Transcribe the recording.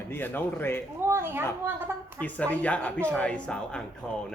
นี่น้องเร ง่วงอีกแล้วง่วงก็ต้อง อิสริยะอภิชัยสาวอ่างทอง